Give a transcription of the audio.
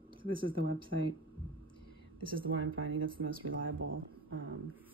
So this is the website. This is the one I'm finding that's the most reliable.